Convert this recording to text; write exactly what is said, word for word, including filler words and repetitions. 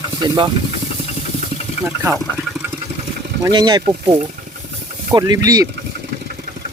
เห็นบ่ มัดเข่าค่ะ มันใหญ่ๆปูๆ กดรีบๆ